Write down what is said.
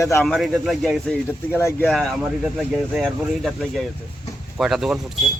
আমার এটা লাগিয়া গেছে, এটার থেকে লাগিয়া আমার এটা লাগিয়া গেছে, এরপরে এটা লাগিয়া গেছে। কয়টা দোকান ফুটছে?